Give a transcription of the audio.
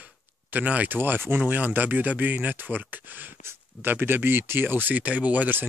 Tonight, live only on WWE Network, WWE TLC Table Ladders.